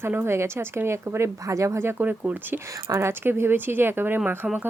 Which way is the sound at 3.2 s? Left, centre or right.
Right.